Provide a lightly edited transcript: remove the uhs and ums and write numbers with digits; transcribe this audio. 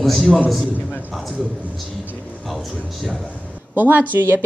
我们希望的是把这个古迹保存下来。文化局也。